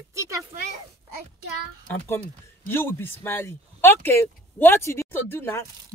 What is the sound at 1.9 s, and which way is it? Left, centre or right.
Speech, centre.